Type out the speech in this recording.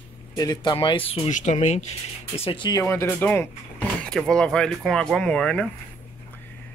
Ele tá mais sujo também. Esse aqui é um edredom que eu vou lavar ele com água morna.